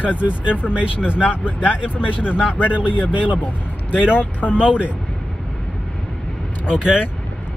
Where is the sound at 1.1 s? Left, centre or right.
Left.